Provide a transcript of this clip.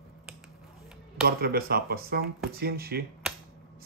Doar trebuie să apăsăm puțin și